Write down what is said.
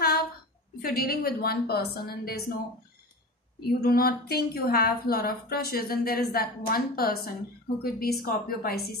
If you're dealing with one person and there's no, you do not think you have a lot of crushes, and there is that one person who could be Scorpio, Pisces,